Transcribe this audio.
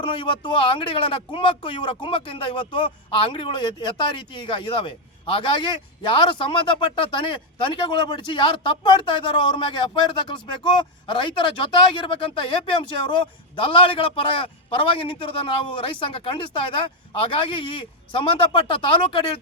ಇವತ್ತು ಆ ಅಂಗಡಿಗಳನ್ನ ಕುಮ್ಮಕ್ಕು, ಇವರ ಕುಮ್ಮಕ್ಕಿಂದ ಇವತ್ತು ಆ ಅಂಗಡಿಗಳು ಯಥಾ ರೀತಿ ಈಗ ಇದಾವೆ. ಹಾಗಾಗಿ ಯಾರು ಸಂಬಂಧಪಟ್ಟ ತನಿಖೆಗೊಳಪಡಿಸಿ ಯಾರು ತಪ್ಪು ಮಾಡ್ತಾ ಇದ್ದಾರೋ ಅವ್ರ ಮ್ಯಾಗೆ FIR ದಾಖಲಿಸಬೇಕು. ರೈತರ ಜೊತೆಯಾಗಿರ್ಬೇಕಂತ APMC ಅವರು ದಲ್ಲಾಳಿಗಳ ಪರವಾಗಿ ನಿಂತಿರೋದನ್ನು ನಾವು ರೈತ ಸಂಘ ಖಂಡಿಸ್ತಾ ಇದೆ. ಹಾಗಾಗಿ ಈ ಸಂಬಂಧಪಟ್ಟ ತಾಲೂಕು.